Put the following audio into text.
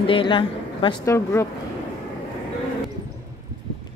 Mandela Pastor Group.